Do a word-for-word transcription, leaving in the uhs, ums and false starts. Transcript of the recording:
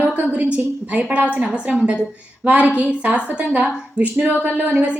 లోకం గురించి భయపడాల్సిన అవసరం ఉండదు. వారికి శాశ్వతంగా విష్ణులోకంలో నివసి.